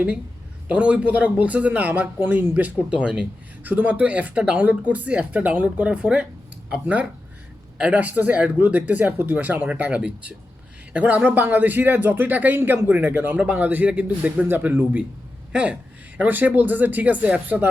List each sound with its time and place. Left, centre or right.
0.7 s speech: centre